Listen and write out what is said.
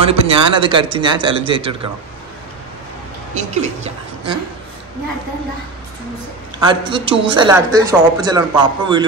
ഇപ്പൊ ഞാനത് കടിച്ച് ഞാൻ ചലഞ്ച് ഏറ്റെടുക്കണം. എനിക്ക് വെക്കാം. അടുത്തത് ചൂസല്ല, അടുത്തത് ഷോപ്പ് ചെല്ലണം. പാപ്പ വിളി.